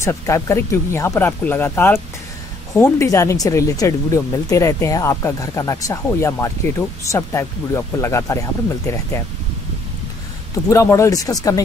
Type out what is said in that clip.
Subscribe करें, क्योंकि यहाँ पर आपको लगातार होम डिजाइनिंग से रिलेटेड वीडियो मिलते रहते हैं। आपका घर का नक्शा हो या मार्केट हो, सब टाइप की वीडियो आपको लगातार यहाँ पर मिलते रहते हैं। तो पूरा मॉडल डिस्कस करने।